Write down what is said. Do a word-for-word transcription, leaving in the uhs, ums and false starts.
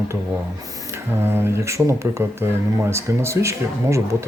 Увагу. Е, Якщо, наприклад, немає скляної свічки, може бути.